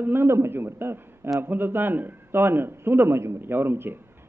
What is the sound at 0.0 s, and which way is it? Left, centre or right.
A man's voice, right.